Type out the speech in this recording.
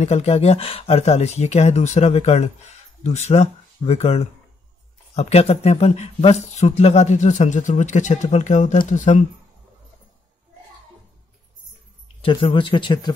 निकल के आ गया 48। ये क्या है, दूसरा विकर्ण, दूसरा विकर्ण। अब क्या करते हैं अपन, बस सूत्र लगाते हैं तो समचतुर्भुज का क्षेत्रफल क्या होता है, तो सम चतुर्भुज का क्षेत्रफल।